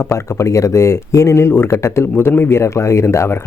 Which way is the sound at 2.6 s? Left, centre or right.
Left.